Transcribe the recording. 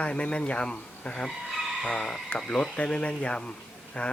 ไม่แม่นยำนะครับ กลับรถได้ไม่แม่นยำนะฮะ